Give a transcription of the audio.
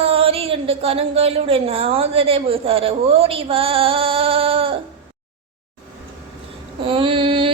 இரண்டு கரங்களுடன் ஆதரவு தர ஓடிவா.